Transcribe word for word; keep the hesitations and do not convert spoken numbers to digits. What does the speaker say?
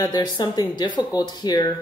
There's something difficult here.